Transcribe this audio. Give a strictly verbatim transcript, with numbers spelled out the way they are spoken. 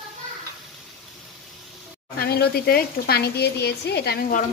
আমি লতিতে একটু পানি দিয়ে দিয়েছি, এটা আমি গরম।